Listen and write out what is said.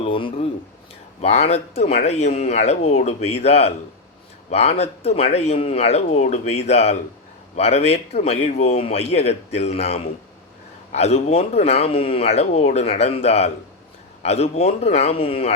ஒன்று, வானத்து மழையும் அளவோடு பெய்தால், வானத்து மழையும் அளவோடு பெய்தால் வரவேற்று மகிழ்வோம் வையகத்தில் நாமும். அதுபோன்று நாமும் அளவோடு நடந்தால், அதுபோன்று நாமும்.